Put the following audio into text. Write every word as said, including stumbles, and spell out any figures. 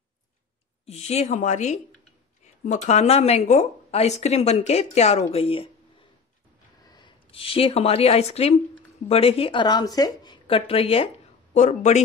ये हमारी मखाना mango ice cream बनके तैयार हो गई है। ये हमारी आइसक्रीम बड़े ही आराम से कट रही है और बड़ी।